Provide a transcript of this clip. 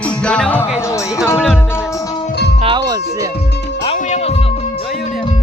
મને હું કહી દઉં, એ સાંભળ્યો ને તમે, આવો જ છે. હા, હું એવો જ છું. જોયું ને?